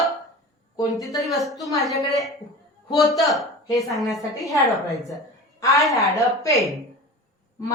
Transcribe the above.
कोणती तरी वस्तू माझ्याकडे होतं हे सांगण्यासाठी हॅड वापरायचं. I had a pen.